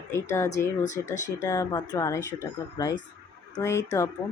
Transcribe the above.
এটা যে রোজেটা সেটা মাত্র 250 টাকা প্রাইস। তো এই তো আপু।